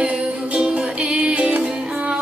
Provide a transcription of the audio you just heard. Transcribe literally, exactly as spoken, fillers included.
You even know.